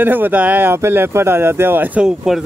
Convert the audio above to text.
मैंने बताया यहाँ पे लेपर्ड आ जाते हैं भाई साहब ऊपर।